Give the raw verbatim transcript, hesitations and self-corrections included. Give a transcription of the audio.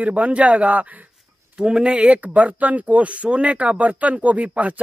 बन जाएगा। तुमने एक बर्तन को, सोने का बर्तन को भी पहचान।